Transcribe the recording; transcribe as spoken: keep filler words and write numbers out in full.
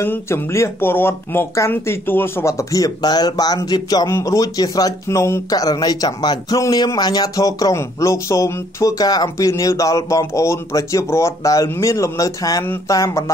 និងជម្លៀសពលរដ្ឋមកកាន់ទីទួលសុវត្ថិភាពដែលបានរៀបចំរួចជាស្រេចក្នុងករណីចាំបាច់។ ក្នុងនាមអាជ្ញាធរក្រុង លោកសូមធ្វើការអំពាវនាវដល់បងប្អូនប្រជាពលរដ្ឋដែលមានលំនៅឋានតាមបណ្